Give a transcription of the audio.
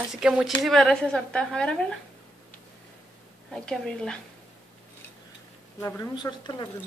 Así que muchísimas gracias, ahorita. A ver, a verla. Hay que abrirla. La abrimos ahorita, la abrimos.